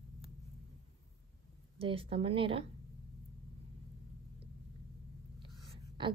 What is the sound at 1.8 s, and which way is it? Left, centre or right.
Speech, centre.